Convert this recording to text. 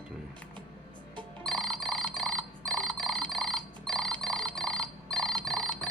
3.